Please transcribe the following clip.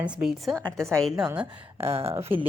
Beads അടുത്ത സൈഡിലും അങ്ങ് ഫില്ല്.